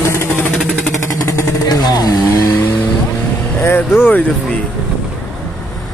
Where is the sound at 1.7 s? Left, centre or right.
Left.